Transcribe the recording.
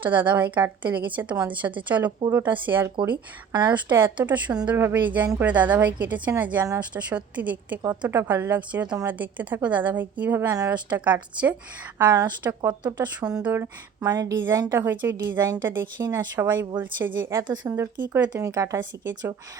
দাদাভাই কাটতে লেগেছে, তোমাদের সাথে চলো পুরোটা শেয়ার করি। আনারসটা এতটা সুন্দরভাবে ডিজাইন করে দাদাভাই কেটেছে না যে আনারসটা সত্যি দেখতে কতটা ভালো লাগছিল। তোমরা দেখতে থাকো দাদাভাই কীভাবে আনারসটা কাটছে আর আনারসটা কতটা সুন্দর মানে ডিজাইনটা হয়েছে। ওই ডিজাইনটা দেখেই না সবাই বলছে যে এত সুন্দর কি করে তুমি কাটা শিখেছো।